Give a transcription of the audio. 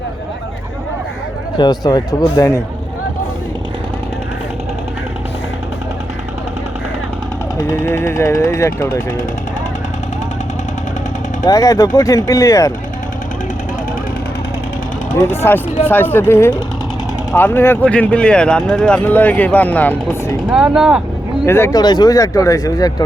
কি অবস্থা ভাই, ঠুকুর দেয়নি? এই যে এই যে এই যে একটা উঠাইছে। জায়গায় তো কঠিন প্লেয়ার। সাইজটা দেখি। আপনি না কঠিন প্লেয়ার, আপনার লাগে কি পান না, আমি বুঝছি। না না। এই যে একটা উঠাইছে, ওই যে একটা উঠাইছে, ওই যে একটা।